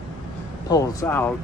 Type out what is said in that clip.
Pulls out.